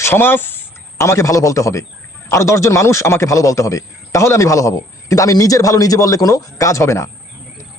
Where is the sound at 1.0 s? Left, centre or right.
Left.